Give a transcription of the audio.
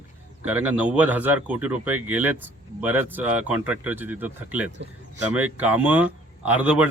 कारण का 90,000 कोटी रुपये गेलेच, बऱ्याच कॉन्ट्रॅक्टरचे तिथं थकलेत, त्यामुळे कामं अर्धवट.